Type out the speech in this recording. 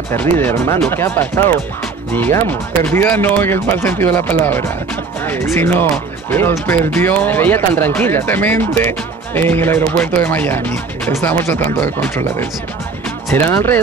Perdida, hermano, ¿qué ha pasado? Digamos. Perdida no en el mal sentido de la palabra, sino que nos perdió. Se veía tan tranquila. En el aeropuerto de Miami. Estamos tratando de controlar eso. Serán alrededor.